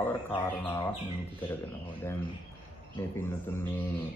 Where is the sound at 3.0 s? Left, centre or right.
Centre.